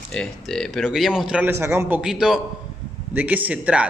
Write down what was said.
Pero quería mostrarles acá un poquito de qué se trata.